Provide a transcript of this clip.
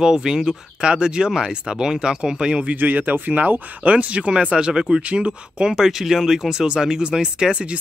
Desenvolvendo cada dia mais, tá bom? Então acompanha o vídeo aí até o final. Antes de começar, já vai curtindo, compartilhando aí com seus amigos. Não esquece de